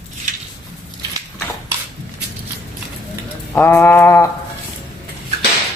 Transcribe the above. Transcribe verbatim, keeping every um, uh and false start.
Ah.